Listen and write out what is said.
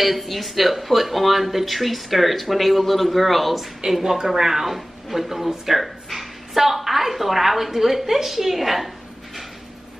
Used to put on the tree skirts when they were little girls and walk around with the little skirts. So I thought I would do it this year.